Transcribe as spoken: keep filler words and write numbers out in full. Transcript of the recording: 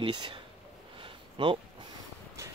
Ну,